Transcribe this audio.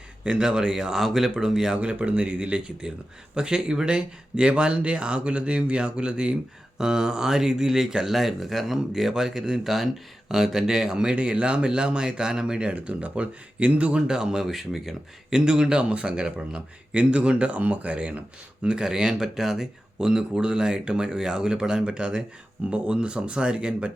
എന്താ പറയുക, ആകുലപ്പെടും വ്യാകുലപ്പെടുന്ന രീതിയിലേക്ക് എത്തിയിരുന്നു. പക്ഷേ ഇവിടെ ജയപാലന്റെ ആകുലതയും വ്യാകുലതയും ആ രീതിയിലേക്കല്ലായിരുന്നു. കാരണം ജയപാൽ കരുതി താൻ തന്റെ അമ്മയുടെ എല്ലാം എല്ലാമായി താൻ അമ്മയുടെ അടുത്തുണ്ട്. അപ്പോൾ എന്തുകൊണ്ട് അമ്മ വിഷമിക്കണം, എന്തുകൊണ്ട് അമ്മ സങ്കടപ്പെടണം, എന്തുകൊണ്ട് അമ്മ കരയണം? ഒന്ന് കരയാൻ പറ്റാതെ, ഒന്ന് കൂടുതലായിട്ട് വ്യാകുലപ്പെടാൻ പറ്റാതെ, ഒന്ന് സംസാരിക്കാൻ പറ്റാതെ.